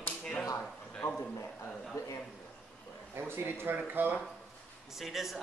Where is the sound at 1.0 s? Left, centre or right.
Left.